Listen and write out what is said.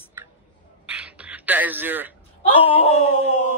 That is 0. Oh!